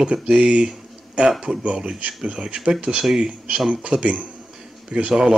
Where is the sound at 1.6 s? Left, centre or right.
Right.